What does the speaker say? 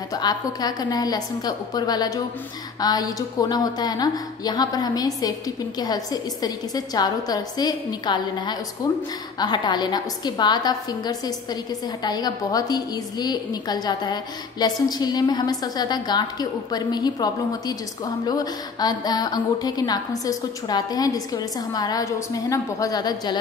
तो आपको क्या करना है, लहसुन का ऊपर वाला जो ये जो कोना होता है ना, यहाँ पर हमें सेफ्टी पिन के हेल्प से इस तरीके से चारों तरफ से निकाल लेना है, उसको हटा लेना है। उसके बाद आप फिंगर से इस तरीके से हटाइएगा, बहुत ही ईजिली निकल जाता है। लहसुन छीलने में हमें सबसे ज़्यादा गांठ के ऊपर में ही प्रॉब्लम होती है, जिसको हम लोग अंगूठे के नाखून से उसको छुड़ाते हैं, जिसकी वजह से हमारा जो उसमें है ना बहुत ज़्यादा जलन।